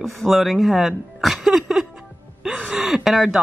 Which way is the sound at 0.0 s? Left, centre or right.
Centre.